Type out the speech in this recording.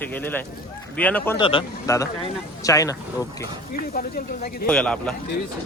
गेलेला आहे. बियाणं कोणतं होतं दादा? China. Okay. गेला आपला.